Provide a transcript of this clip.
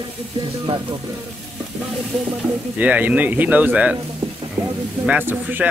This is not cooked. Yeah, he knows that. Master chef.